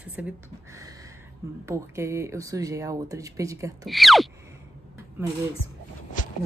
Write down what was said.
Recebi tudo. Porque eu sujei a outra de petit gâteau. Mas é isso.